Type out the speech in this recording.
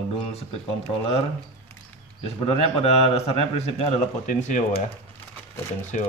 Modul speed controller. Ya sebenarnya pada dasarnya prinsipnya adalah potensio ya. Potensio.